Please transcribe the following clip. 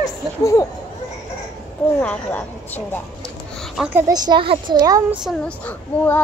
Bunlar var içinde. Arkadaşlar, hatırlıyor musunuz? Bunlar.